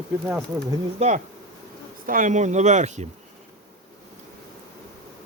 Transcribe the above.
Піднесли з гнізда, ставимо наверх їм.